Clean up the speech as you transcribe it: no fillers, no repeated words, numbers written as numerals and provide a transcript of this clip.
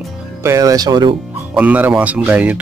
ഇപ്പോൾ ഏകദേശം ഒരു 1.5 മാസം കഴിഞ്ഞിട്ട്.